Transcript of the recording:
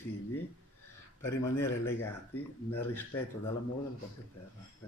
Figli per rimanere legati nel rispetto dell'amore della propria terra.